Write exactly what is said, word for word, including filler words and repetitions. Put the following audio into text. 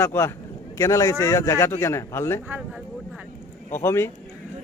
কোৱা, কেনে লাগিছে ইয়াত? জেগাটো কেনে, ভালনে? ভাল ভাল, বহুত ভাল। অসমী।